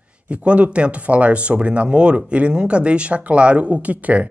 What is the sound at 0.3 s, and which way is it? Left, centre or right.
Speech, right.